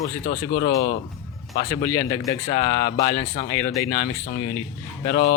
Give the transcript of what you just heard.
Ito siguro possible yan, dagdag sa balance ng aerodynamics ng unit. Pero